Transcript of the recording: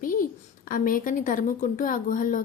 ఆ మేకని తరుముకుంటూ ఆ గుహల్లోకి.